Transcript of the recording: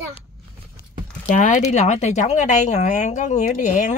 Trời ơi, đi lội từ trống ra đây ngồi ăn có nhiêu đi vậy ăn.